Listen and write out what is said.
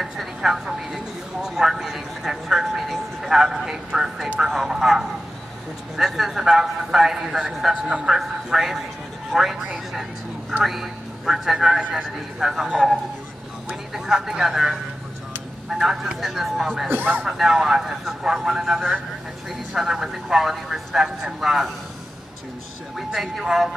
City council meetings, school board meetings, and church meetings to advocate for a safer Omaha. This is about society that accepts a person's race, orientation, creed, or gender identity as a whole. We need to come together, and not just in this moment, but from now on, and support one another and treat each other with equality, respect, and love. We thank you all.